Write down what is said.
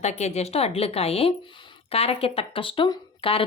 ಅರ್ಧ ಕೆಜಿಯಷ್ಟು ಅಡ್ಲಕಾಯಿ, ಖಾರಕ್ಕೆ ತಕ್ಕಷ್ಟು ಖಾರದ.